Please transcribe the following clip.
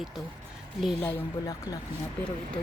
Ito, lila yung bulaklak niya. Pero ito.